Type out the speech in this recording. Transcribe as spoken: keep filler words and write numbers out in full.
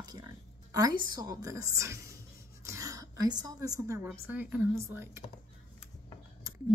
Yarn. I saw this. I saw this on their website and I was like,